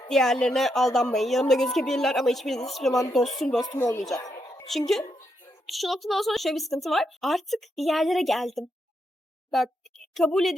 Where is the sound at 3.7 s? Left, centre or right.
Left.